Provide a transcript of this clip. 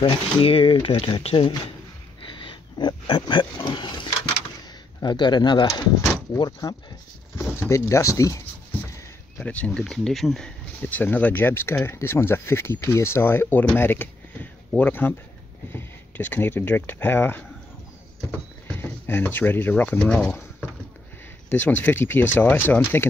Back here, I got another water pump. It's a bit dusty, but it's in good condition. It's another Jabsco. This one's a 50 psi automatic water pump, just connected direct to power, and it's ready to rock and roll. This one's 50 psi, so I'm thinking